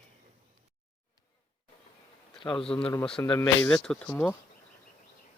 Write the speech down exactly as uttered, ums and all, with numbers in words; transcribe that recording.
Trabzon hurmasında meyve tutumu.